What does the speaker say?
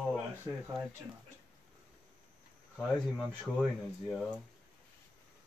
Ase xayr çiman. Xayr, imam şkoyne ziya.